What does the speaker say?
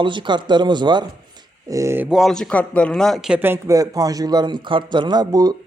Alıcı kartlarımız var. Bu alıcı kartlarına, kepenk ve panjurların kartlarına bu